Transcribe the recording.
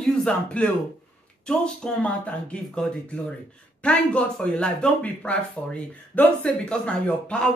Use and play o. Just come out and give God the glory. Thank God for your life. Don't be proud for it. Don't say because na your power.